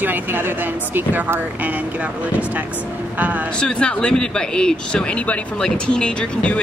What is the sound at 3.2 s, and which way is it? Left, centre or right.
Speech, centre.